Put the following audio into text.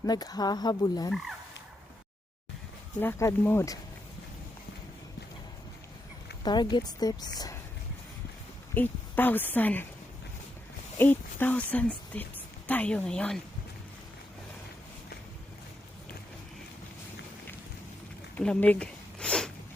Naghahabulan. Lakad mode. Target steps 8,000. 8,000 steps tayo ngayon. Lamig.